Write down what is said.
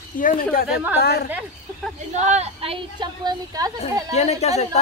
Tiene que aceptar. No, hay champú en mi casa que se Tiene que aceptar.